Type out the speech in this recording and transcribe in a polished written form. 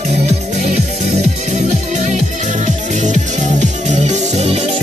(no speech)